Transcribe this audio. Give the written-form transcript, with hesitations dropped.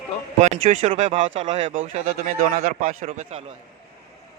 2500 रुपये भाव चालू आहे. बघू शकता तुम्ही, 2500 रुपये चालू आहे.